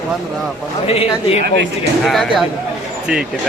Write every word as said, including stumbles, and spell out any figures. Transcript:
ठीक आहे.